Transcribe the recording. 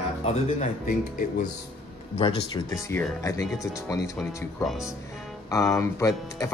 Other than I think it was registered this year. I think it's a 2022 cross. But if